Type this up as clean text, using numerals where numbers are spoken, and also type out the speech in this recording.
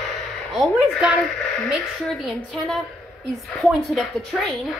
Always gotta make sure the antenna is pointed at the train.